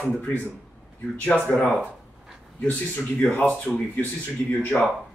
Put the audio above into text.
In the prison. You just got out. Your sister give you a house to live. Your sister give you a job.